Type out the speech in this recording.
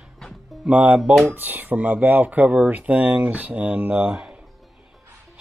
My bolts for my valve cover things and